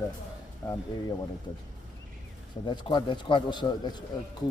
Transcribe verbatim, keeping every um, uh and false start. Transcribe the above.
Um, area what it did. So that's quite that's quite also that's a cool.